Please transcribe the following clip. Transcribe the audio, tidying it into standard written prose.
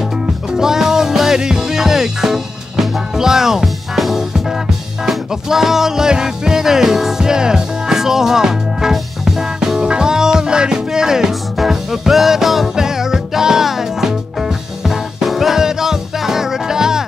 Fly on, Lady Phoenix, fly on. Fly on, Lady Phoenix, yeah, so hot. Fly on, Lady Phoenix, a bird of paradise, a bird of paradise.